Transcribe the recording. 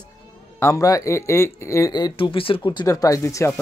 আমরা এই টু পিসের কুর্তিটার প্রাইস দিচ্ছি।